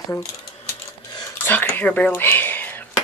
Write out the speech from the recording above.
So I can hear barely.